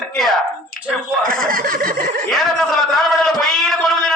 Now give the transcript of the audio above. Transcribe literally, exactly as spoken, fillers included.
చెప్పు. ఏనంత తానబడలో పొయ్యిన కొలువు.